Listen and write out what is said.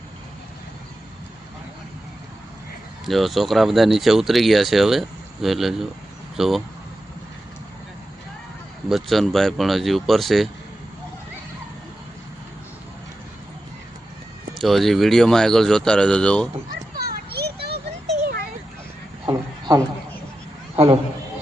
જો છોકરા બધા નીચે ઉતરી ગયા છે હવે, એટલે જો બચ્ચનભાઈ પણ હજી ઉપર છે. તો હજી વિડીયોમાં આગળ જોતા રહેજો. જુઓ. Hello hello hello.